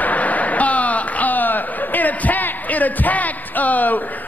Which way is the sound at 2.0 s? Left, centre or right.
Left.